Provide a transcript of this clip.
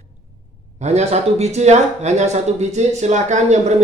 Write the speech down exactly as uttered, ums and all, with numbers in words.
Hanya satu biji ya, hanya satu biji. Silahkan yang berminat.